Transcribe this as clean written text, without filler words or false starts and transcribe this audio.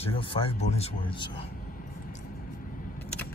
You got five bonus words.